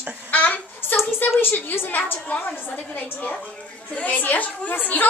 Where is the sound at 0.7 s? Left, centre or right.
Left.